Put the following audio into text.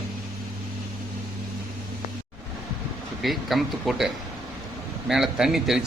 இப்படி கமுத்து போட்டு மேலே தண்ணி தெளித்து.